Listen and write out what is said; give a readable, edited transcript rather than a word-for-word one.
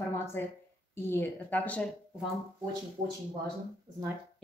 Информация. И также вам очень-очень важно знать.